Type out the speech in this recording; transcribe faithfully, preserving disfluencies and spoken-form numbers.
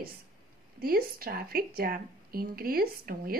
This traffic jam increase noise.